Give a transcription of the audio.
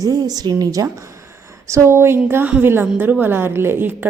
Srinija. So ఇంకా వీళ్ళందరూ వాళ్ళ ఇక్కడ.